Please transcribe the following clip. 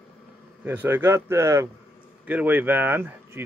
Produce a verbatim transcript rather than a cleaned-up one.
Okay, so I got the getaway van, G.